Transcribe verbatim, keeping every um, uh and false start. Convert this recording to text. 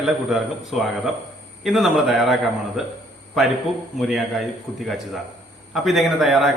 എല്ലാ കൂട്ടുകാർക്കും സ്വാഗതം. ഇന്ന് നമ്മൾ തയ്യാറാക്കാൻ പോണത് പരിപ്പും മുരിങ്ങക്കായും കുത്തിക്കാച്ചതാണ്. അപ്പോൾ ഇതെങ്ങനെ തയ്യാറാക്കാം?